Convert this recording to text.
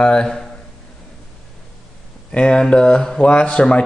And last are my